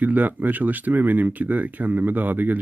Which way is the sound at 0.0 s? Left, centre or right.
Right.